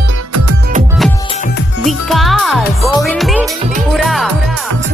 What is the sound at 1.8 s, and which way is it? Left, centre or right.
Music, centre.